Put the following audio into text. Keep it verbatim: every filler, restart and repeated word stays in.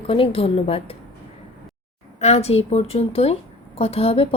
অনেক ধন্যবাদ। আজ এই পর্যন্তই, কথা হবে।